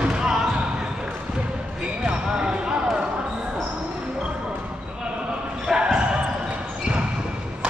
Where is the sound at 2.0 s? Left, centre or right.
Right.